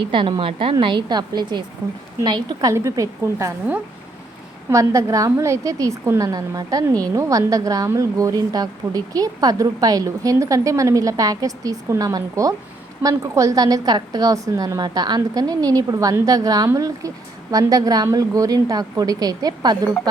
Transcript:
అనమాట. Night apply night కలిపి పెట్టుకుంటాను. 100 గ్రాములు అయితే తీసుకున్నాను అనమాట నేను. 100 గ్రాములు గోరింటాకు పొడికి 10 రూపాయలు. ఎందుకంటే మనం ఇలా ప్యాకెట్స్ తీసుకున్నామనుకో మనకు కొలత అనేది కరెక్ట్గా వస్తుందన్నమాట. అందుకని నేను ఇప్పుడు 100 గ్రాములకి 100 గ్రాములు గోరింటాకు పొడికి అయితే 10 రూపాయలు.